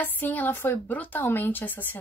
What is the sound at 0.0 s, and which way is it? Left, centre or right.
Speech, left.